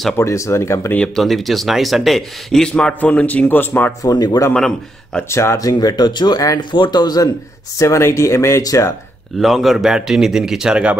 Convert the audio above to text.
Support చేస్తుందని company చెప్తోంది, which is nice. అంటే ఈ స్మార్ట్ ఫోన్ నుంచి ఇంకో స్మార్ట్ ఫోన్ ని కూడా మనం ఛార్జింగ్ పెట్టొచ్చు. And 4780 mAh longer బ్యాటరీని దీనికి ఇచ్చారు కాబట్టి.